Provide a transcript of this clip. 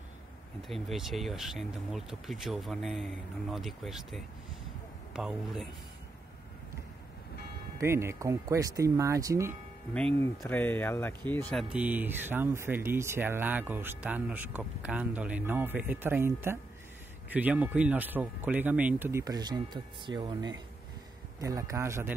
Mentre invece io, essendo molto più giovane, non ho di queste paure. Bene, con queste immagini, mentre alla chiesa di San Felice al Lago stanno scoccando le 9:30, chiudiamo qui il nostro collegamento di presentazione della Casa del